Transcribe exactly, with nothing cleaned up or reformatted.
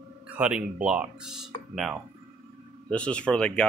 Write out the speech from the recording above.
Cutting blocks now. This is for the guy.